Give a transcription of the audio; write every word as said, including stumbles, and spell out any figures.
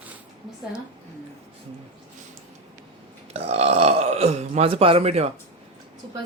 मस्त आहे ना? माझं पारंबी ठेवा. चुपाय.